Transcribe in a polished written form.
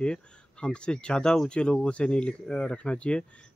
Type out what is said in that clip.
हमसे ज़्यादा ऊंचे लोगों से नहीं रखना चाहिए।